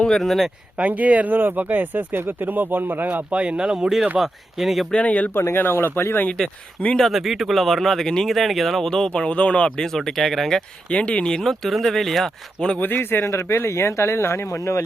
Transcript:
இருந்தேனே அங்கேயே இருந்தேன்னு ஒரு பக்கம் எஸ்எஸ்கேக்கு திரும்ப ஃபோன் பண்ணுறாங்க. அப்பா என்னால் முடியலப்பா, எனக்கு எப்படியான ஹெல்ப் பண்ணுங்க, நான் உங்களை பழி வாங்கிட்டு மீண்டும் அந்த வீட்டுக்குள்ளே வரணும், அதுக்கு நீங்கள் தான் எனக்கு எதனா உதவணும் அப்படின்னு சொல்லிட்டு கேட்குறாங்க. ஏண்டி நீ இன்னும் திருந்தவே இல்லையா, உனக்கு உதவி செய்கிறன்ற பேரில் என் தலையில் நானே மண்ணை.